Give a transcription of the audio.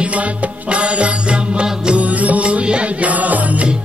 परब्रह्म गुरु यजामि।